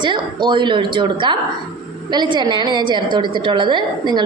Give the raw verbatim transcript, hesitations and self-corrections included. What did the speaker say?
Oil ഒഴിച്ചു കൊടുക്കാം. വെളിച്ചെണ്ണയാണ് ഞാൻ ചേർത്ത് കൊടുത്തിട്ടുള്ളത്. നിങ്ങൾ.